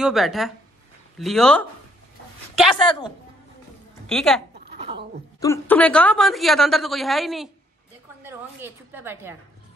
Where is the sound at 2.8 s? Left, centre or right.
Centre.